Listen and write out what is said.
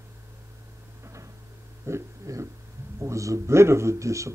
It was a bit of a disappointment.